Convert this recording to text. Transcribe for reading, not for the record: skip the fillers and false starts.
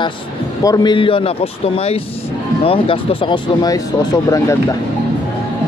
4 million na customize, no? Gasto sa customize, so sobrang ganda.